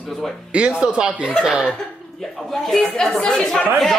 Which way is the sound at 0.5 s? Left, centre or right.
Right.